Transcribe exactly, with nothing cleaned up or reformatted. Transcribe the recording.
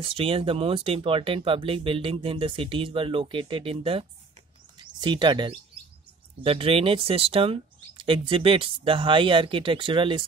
The most important public buildings in the cities were located in the citadel. The drainage system exhibits the high architectural.